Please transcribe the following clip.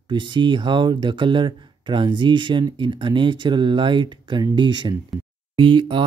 to see how the color transition in a natural light condition. We